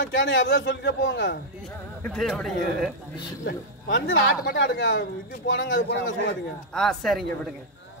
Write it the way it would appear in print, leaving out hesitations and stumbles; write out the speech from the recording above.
கேனை அப்படிதான் சொல்லிட்டே போவாங்க. இது எப்படி? வந்து ஆட்ட மட்டும் ஆடுங்க, இது போனாங்க அது போனாங்க சொல்லாதீங்க. ஆ சரிங்க, விடுங்க.